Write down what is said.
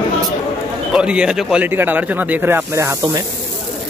और यह जो क्वालिटी का डॉलर चना देख रहे हैं आप मेरे हाथों में,